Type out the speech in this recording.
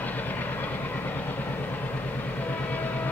(no speech)